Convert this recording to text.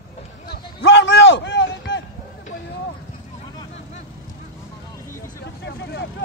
Run, Mayo!